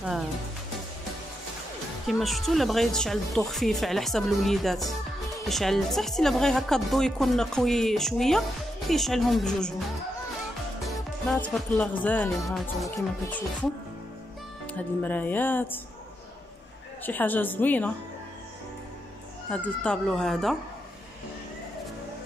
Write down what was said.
كما شفتوا الا بغى يشعل الضو خفيف على حساب الوليدات يشعل لتحت، الا بغى هكا الضو يكون قوي شوية كيشعلهم بجوجهم. لا تبارك الله غزالين. ها نتوما كما كتشوفوا هاد المرايات شي حاجة زوينة. هاد الطابلو هذا.